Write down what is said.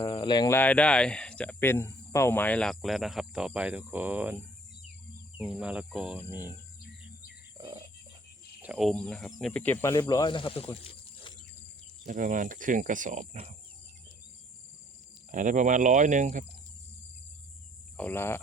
แหล่งรายได้จะเป็นเป้าหมายหลักแล้วนะครับ ต่อไปทุกคน มีมะละกอมี ชะอมนะครับนี่ไปเก็บมาเรียบร้อยนะครับ ทุกคน ได้ประมาณครึ่งกระสอบนะครับ ขายได้ประมาณ100ครับ เอาละ